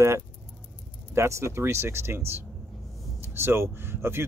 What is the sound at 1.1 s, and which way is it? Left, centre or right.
Speech, right.